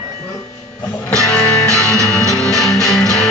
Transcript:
(no speech)